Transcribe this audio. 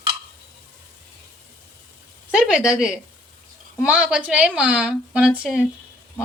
సరిపోయింది అది. అమ్మా కొంచెం ఏమ్మా మనం.